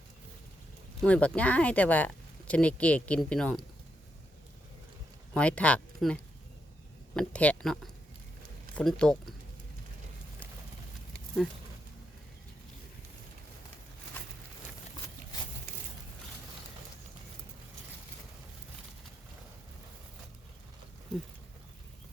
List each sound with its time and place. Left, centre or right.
1.0 s speech: centre
5.3 s speech: centre